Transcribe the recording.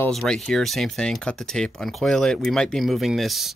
Right here, same thing, cut the tape, uncoil it. We might be moving this.